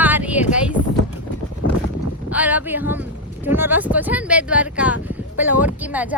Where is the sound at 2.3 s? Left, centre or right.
Centre.